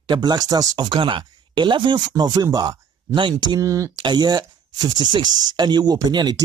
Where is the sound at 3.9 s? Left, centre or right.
Right.